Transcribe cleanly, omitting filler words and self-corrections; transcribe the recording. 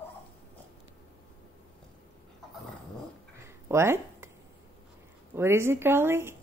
What? What is it, Growley?